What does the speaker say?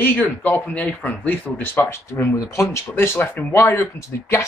Egan got up on the apron. Lethal dispatched him with a punch, but this left him wide open to the gas.